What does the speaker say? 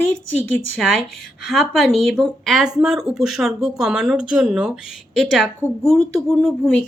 চিকিৎসায় হাঁপানি এবং অ্যাজমার উপসর্গ কমানোর জন্য এটা খুব গুরুত্বপূর্ণ ভূমিকা।